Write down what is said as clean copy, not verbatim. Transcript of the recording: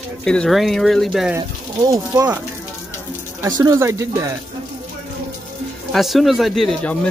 It is raining really bad. Oh fuck. As soon as I did that, as soon as I did it, y'all missed.